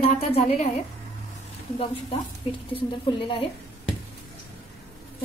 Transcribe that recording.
10 तास झालेले आहेत. तुम्ही बघू शकता पीठ किती सुंदर फुललेलं आहे.